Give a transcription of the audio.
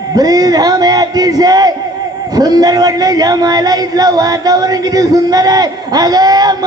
ब्रिजधाम हे अतिशय सुंदर वाटले. ज्या मायला इथलं वातावरण किती सुंदर आहे. अगं.